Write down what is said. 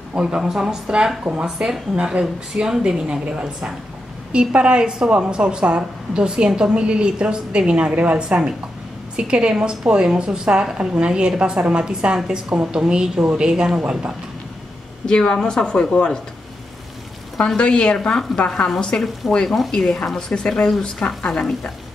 Hoy vamos a mostrar cómo hacer una reducción de vinagre balsámico. Y para esto vamos a usar 200 mililitros de vinagre balsámico. Si queremos podemos usar algunas hierbas aromatizantes como tomillo, orégano o albahaca. Llevamos a fuego alto. Cuando hierva, bajamos el fuego y dejamos que se reduzca a la mitad.